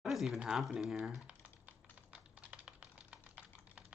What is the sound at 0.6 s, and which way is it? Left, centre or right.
Speech, centre.